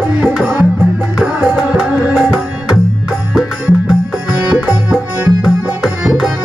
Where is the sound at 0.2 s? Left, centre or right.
Centre.